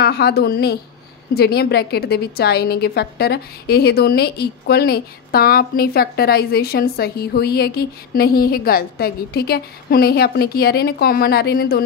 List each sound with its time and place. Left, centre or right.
0.0 s a woman's voice: left